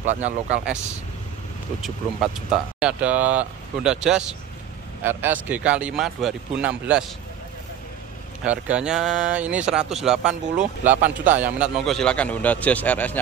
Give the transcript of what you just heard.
Platnya lokal S, 74 juta. Ini ada Honda Jazz RS GK5 2016. Harganya ini 188 juta. Yang minat monggo silakan Honda Jazz RS-nya.